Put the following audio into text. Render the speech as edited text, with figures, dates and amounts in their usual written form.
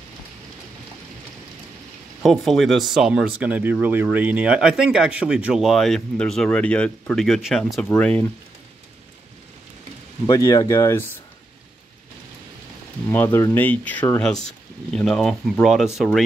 Hopefully this summer's gonna be really rainy. I think actually July, there's already a pretty good chance of rain. But yeah, guys, Mother Nature has, you know, brought us a rain.